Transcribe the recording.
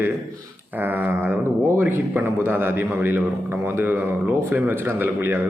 அதை வந்து over heat பண்ணும்போது அது அதிகமாக வெளியில் வரும். நம்ம வந்து லோ ஃப்ளேமில் வச்சுட்டு அந்தளவுக்கு வெளியாகுது.